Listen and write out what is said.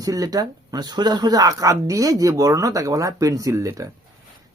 Letter মানে সোজা সোজা আকার দিয়ে যে বর্ণ তাকে বলা হয় পেন্সিল লেটার।